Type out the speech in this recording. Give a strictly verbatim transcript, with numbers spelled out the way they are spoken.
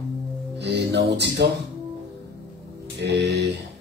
Et dans un petit temps, et.